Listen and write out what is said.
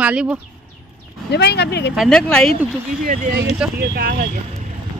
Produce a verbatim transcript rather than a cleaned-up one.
ꯃꯥꯜꯂꯤꯕꯣ ꯅꯣꯏꯕꯥꯅꯤ ꯀꯥꯕꯤꯔꯒꯦ꯫ ꯍꯟꯗꯛ ꯂꯥꯛꯏ ꯇꯨꯛ ꯇꯨꯛꯀꯤꯁꯤꯒꯗꯤ ꯑꯩꯒ ꯁꯤꯒ ꯀꯥꯈ꯭ꯔꯒꯦ꯫